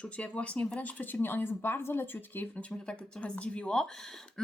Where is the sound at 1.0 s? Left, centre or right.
Left.